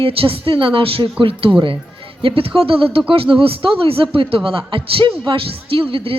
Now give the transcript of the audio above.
Є частина нашої культури. Я підходила до кожного столу і запитувала, а чим ваш стіл відрізняється?